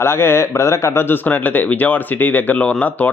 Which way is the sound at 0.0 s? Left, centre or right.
Left.